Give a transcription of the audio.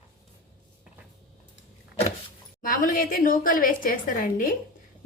మామూలుగా అయితే నూకలు వేసి చేస్తారండి.